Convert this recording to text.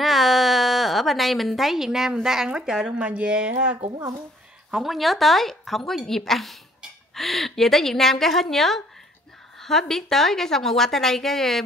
Ở bên đây mình thấy Việt Nam người ta ăn quá trời luôn mà về cũng không có nhớ tới, không có dịp ăn. Về tới Việt Nam cái hết nhớ, hết biết tới, cái xong rồi qua tới đây cái.